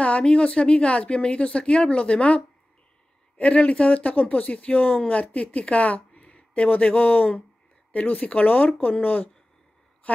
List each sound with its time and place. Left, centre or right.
0.0 s speech: left